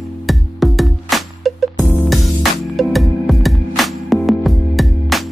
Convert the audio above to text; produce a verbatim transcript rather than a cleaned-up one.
(no speech)